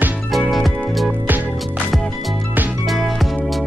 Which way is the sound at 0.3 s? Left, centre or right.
Centre.